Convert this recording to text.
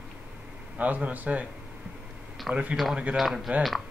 I was gonna say, what if you don't want to get out of bed?